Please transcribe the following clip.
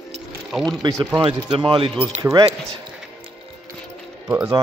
I wouldn't be surprised if the mileage was correct, but as I